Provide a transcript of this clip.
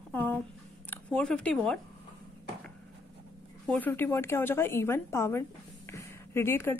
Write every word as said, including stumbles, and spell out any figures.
Four fifty watt, four fifty watt क्या हो जाएगा, E one power radiate करता।